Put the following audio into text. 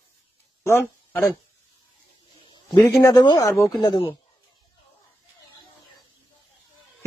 Loan আরেন বিড়ি কিনা দেবো আর বউ কিনা দেবো।